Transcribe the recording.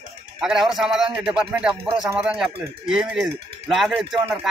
అక్కడ ఎవరు సమాధానం, డిపార్ట్మెంట్ ఎవరూ సమాధానం చెప్పలేదు, ఏమీ లేదు. లాగులు ఎత్తామన్నారు.